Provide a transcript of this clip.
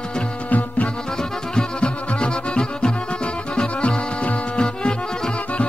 (no speech)